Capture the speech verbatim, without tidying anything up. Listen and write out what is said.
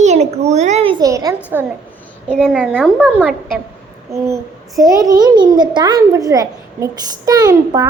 எனக்கு உதவி செய்கிறேன்னு சொன்னேன். இதை நான் நம்ப மாட்டேன். நீ சரி, நீ இந்த டைம் விடுற, நெக்ஸ்ட் டைம் பா.